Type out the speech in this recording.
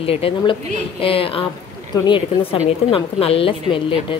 കിട്ടും. നമ്മൾ ആ തുണി എടുക്കുന്ന സമയത്ത് നമുക്ക് നല്ല സ്മെല്ല് കിട്ടും.